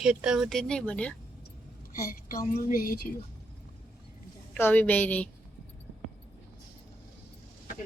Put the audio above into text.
ખેતર સુધી જ નહીં બને. ટોમી બેહી રહ્યું. ટોમી બેહી રહી.